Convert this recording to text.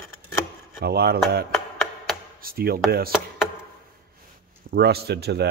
A lot of that steel disc rusted to